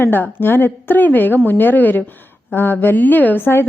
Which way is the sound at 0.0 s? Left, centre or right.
Left.